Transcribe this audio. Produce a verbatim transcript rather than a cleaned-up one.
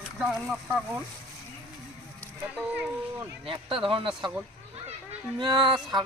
জান না ছাগল, কত একটা ধরনের ছাগল মিয়া ছাগল।